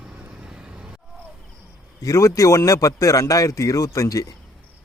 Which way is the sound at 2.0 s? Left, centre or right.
Left.